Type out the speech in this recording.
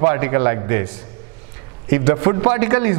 Particle like this. If the food particle is